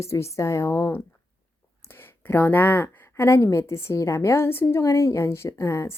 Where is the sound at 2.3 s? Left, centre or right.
Left.